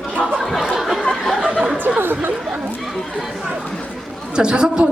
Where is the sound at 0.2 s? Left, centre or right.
Centre.